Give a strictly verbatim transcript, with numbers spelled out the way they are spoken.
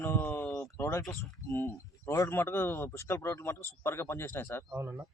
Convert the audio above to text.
Product product మటుకు Pushkal product మటుకు సూపర్గా పనిచేసినాయి సార్. అవునన్నా.